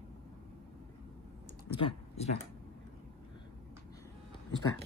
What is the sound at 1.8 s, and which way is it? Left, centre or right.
Speech, centre.